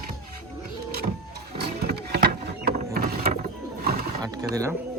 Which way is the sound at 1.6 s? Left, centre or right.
Right.